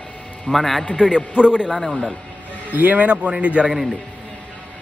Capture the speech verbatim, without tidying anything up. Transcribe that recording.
మన యాటిట్యూడ్ ఎప్పుడు కూడా ఇలానే ఉండాలి. ఏమైనా పోనండి, జరగనండి.